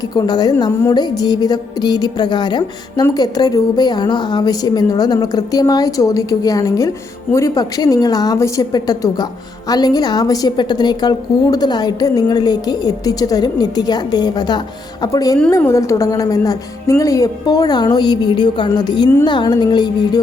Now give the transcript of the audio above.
കൊണ്ട്, അതായത് നമ്മുടെ ജീവിത രീതി പ്രകാരം നമുക്ക് എത്ര രൂപയാണോ ആവശ്യമെന്നുള്ളത് നമ്മൾ കൃത്യമായി ചോദിക്കുകയാണെങ്കിൽ ഒരു പക്ഷേ നിങ്ങൾ ആവശ്യപ്പെട്ട തുക അല്ലെങ്കിൽ ആവശ്യപ്പെട്ടതിനേക്കാൾ കൂടുതലായിട്ട് നിങ്ങളിലേക്ക് എത്തിച്ചു തരും നിത്തിക ദേവത. അപ്പോൾ എന്ന് മുതൽ തുടങ്ങണമെന്നാൽ നിങ്ങൾ എപ്പോഴാണോ ഈ വീഡിയോ കാണുന്നത്, ഇന്നാണ് നിങ്ങൾ ഈ വീഡിയോ.